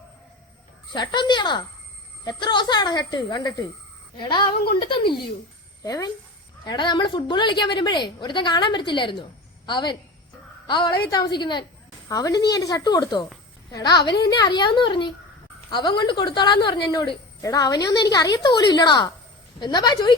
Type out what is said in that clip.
Shirt എന്തിയാടാ? എത്ര ദിവസമാടാ shirt കണ്ടിട്ട്? എടാ, അവൻ കൊണ്ടു തന്നില്ലയോ? ഏവൻ? എടാ, നമ്മൾ ഫുട്ബോൾ കളിക്കാൻ വരുമ്പോഴേ ഒരുത്തൻ കാണാൻ പറ്റത്തില്ലായിരുന്നോ? അവൻ ആ വളവിൽ താമസിക്കുന്നവൻ. അവന് നീ എന്റെ ഷർട്ട് കൊടുത്തോ? എടാ, അവന് എന്നെ അറിയാമെന്ന് പറഞ്ഞ് അവൻ കൊണ്ട് കൊടുത്തോളാന്ന് പറഞ്ഞു എന്നോട്. എടാ, അവനെ ഒന്നും എനിക്ക് അറിയത്ത പോലും ഇല്ലടാ. എന്നാ ബാ ചോയി.